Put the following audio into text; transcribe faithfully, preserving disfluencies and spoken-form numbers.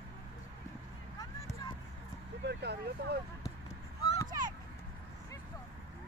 Super Kamil, o to chodzi.